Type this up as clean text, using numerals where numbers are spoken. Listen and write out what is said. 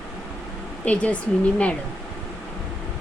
Tejaswini madam.